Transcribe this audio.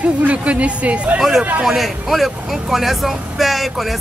Que vous le connaissez? On le connaît, on connaît son père et connaît.